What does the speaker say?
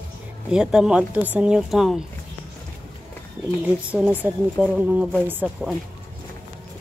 Diha ta mo adto sa Newtown. Diretso na sad mi karon, mga bay, sa kuan.